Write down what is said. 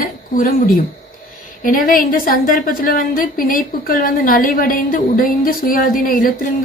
கூற முடியும். எனவே இந்த சந்தர்ப்பத்தில் வந்து பிணைப்புகள் வந்து நலிவடைந்து உடைந்து சுயாதீன இலத்திரன்கள்.